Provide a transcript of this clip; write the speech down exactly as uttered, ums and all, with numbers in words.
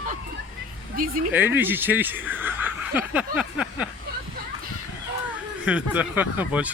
Dizini Eylül içeri. Tamam, boş.